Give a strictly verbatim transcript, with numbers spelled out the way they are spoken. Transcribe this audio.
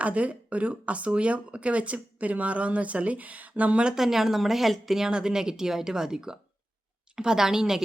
അത് ഒരു അസൂയ ഒക്കെ വെച്ച് പെരുമാറുക എന്ന് വെച്ചാൽ നമ്മളെ തന്നെയാണ്, നമ്മുടെ ഹെൽത്തിനെയാണ് അത് നെഗറ്റീവായിട്ട് ബാധിക്കുക. അപ്പോൾ അതാണ് ഈ നെഗറ്റീവ്.